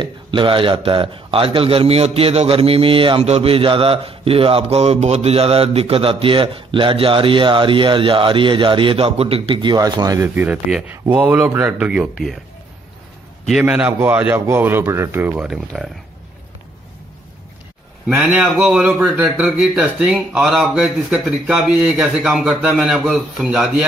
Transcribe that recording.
लगाया जाता है। आजकल गर्मी होती है तो गर्मी में ये आमतौर पे ज़्यादा आपको बहुत ज़्यादा दिक्कत आती है, लाइट जा रही है, आ रही है, जा रही है, जा रही है, तो आपको टिक टिक की आवाज़ सुनाई देती रहती है। वो ओवरलोड प्रोटेक्टर की होती है। ये मैंने आपको आज आपको ओवरलोड प्रोटेक्टर के बारे में बताया। मैंने आपको ओवरलोड प्रोटेक्टर की टेस्टिंग और आपका इसका तरीका भी ये कैसे काम करता है मैंने आपको समझा दिया।